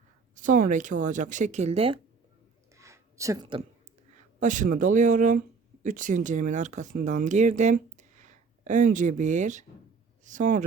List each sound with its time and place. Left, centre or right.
0.3 s speech: right
2.7 s a sound: centre
4.4 s speech: right